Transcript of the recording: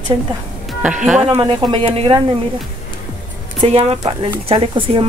80. Ajá. Igual lo manejo mediano y grande, mira. Se llama, el chaleco se llama.